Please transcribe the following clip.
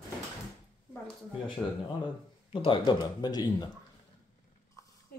Bardzo. Ja średnio, ale no tak, dobra, będzie inna.